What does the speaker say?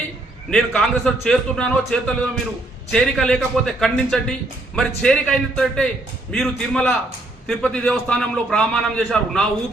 నేను కాంగ్రెస్లో చేరుతున్నానో చేరతలేదో మీరు చేరిక లేకపోతే ఖండించండి. మరి చేరిక అయినట్టే మీరు తిరుమల తిరుపతి దేవస్థానంలో ప్రమాణం చేశారు. నా.